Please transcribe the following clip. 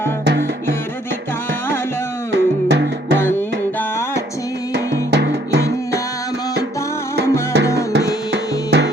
இறுதி காலம் வந்தாச்சு, இன்னமும் தாமதமே.